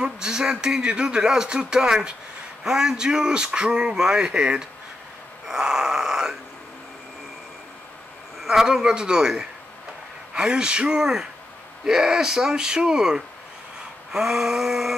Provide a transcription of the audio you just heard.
The same thing you do the last two times, and you screw my head. I don't got to do it. Are you sure? Yes, I'm sure.